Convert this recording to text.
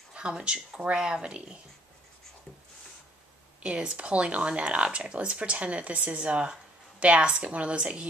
How much gravity is pulling on that object. Let's pretend that this is a basket, one of those that you